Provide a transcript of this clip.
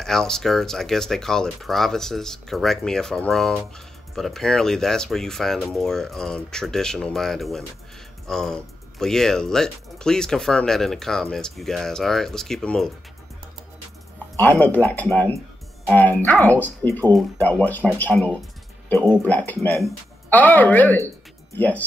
Outskirts, I guess they call it provinces. Correct me if I'm wrong, but apparently that's where you find the more traditional minded women. But yeah, please confirm that in the comments, you guys. All right, let's keep it moving. I'm a black man, and most people that watch my channel, they're all black men. Oh, really? Yes.